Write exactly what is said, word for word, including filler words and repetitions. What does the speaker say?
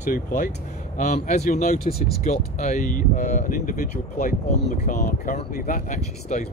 Two plate. Um, as you'll notice, it's got a uh, an individual plate on the car currently. That actually stays.